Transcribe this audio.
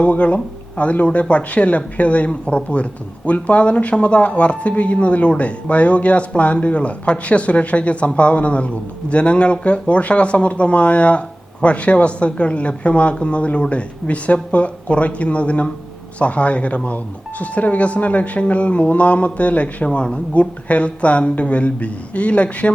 ചെലവുകളും അതിലൂടെ ഭക്ഷ്യലഭ്യതയും ഉറപ്പുവരുത്തുന്നു. ഉൽപാദനക്ഷമത വർദ്ധിപ്പിക്കുന്നതിലൂടെ ബയോഗ്യാസ് പ്ലാന്റുകൾ ഭക്ഷ്യസുരക്ഷയ്ക്ക് സംഭാവന നൽകുന്നു. ജനങ്ങൾക്ക് പോഷകസമൃദ്ധമായ ഭക്ഷ്യവസ്തുക്കൾ ലഭ്യമാക്കുന്നതിലൂടെ വിശപ്പ് കുറയ്ക്കുന്നതിനും സഹായകരമാകുന്നു. സുസ്ഥിര വികസന ലക്ഷ്യങ്ങളിൽ മൂന്നാമത്തെ ലക്ഷ്യമാണ് good health and well being. ഈ ലക്ഷ്യം.